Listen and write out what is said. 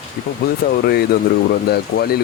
இப்போ புதுசாக ஒரு இது வந்துருக்கு ப்ரோ. இந்த குவாலியில்.